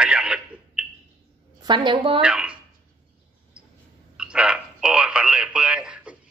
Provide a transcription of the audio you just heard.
ย้ำเลย ฝันหยังบ่ ย้ำ โอ้ย ฝันเลยเปื่อย